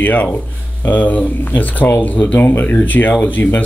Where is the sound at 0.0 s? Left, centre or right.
Left.